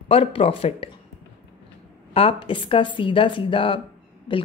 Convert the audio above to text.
और प्रॉफिट। आप इसका सीधा सीधा बिल्कुल।